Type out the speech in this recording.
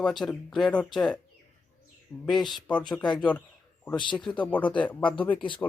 পাচ্ছেন গ্রেড হচ্ছে 20, পদ সংখ্যা একজন, কোনো স্বীকৃত বোর্ড হতে মাধ্যমিক স্কুল।